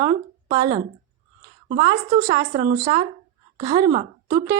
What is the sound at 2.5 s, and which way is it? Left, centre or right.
Speech, right.